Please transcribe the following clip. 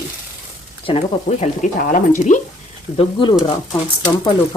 శనగపప్పు హెల్త్కి చాలా మంచిది. దగ్గులు, రొంపలు,